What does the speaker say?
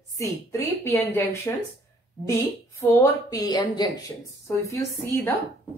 C, 3 PN junctions. D, 4 PN junctions. So if you see the